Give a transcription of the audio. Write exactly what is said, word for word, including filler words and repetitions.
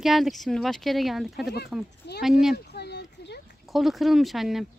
Geldik şimdi, başka yere geldik. Hadi bakalım. Annem. Kolu kırık. Kolu kırılmış annem.